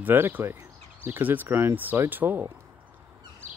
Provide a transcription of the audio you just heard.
Vertically, because it's grown so tall.